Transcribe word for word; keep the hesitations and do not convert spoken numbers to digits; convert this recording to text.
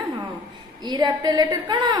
ହଁ। ଇ ର after letter କ'ଣ?